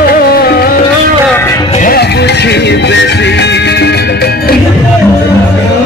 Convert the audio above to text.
ଭାବୁଛି ବେଶୀ।